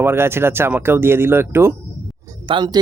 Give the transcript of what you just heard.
সবার গায়ে ছেটাচ্ছে, আমাকেও দিয়ে দিল একটু। তান্ত্রিক।